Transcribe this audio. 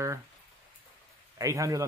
800 on